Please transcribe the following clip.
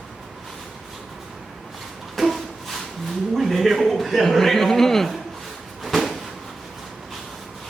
อุ้ยเร็วเร็ว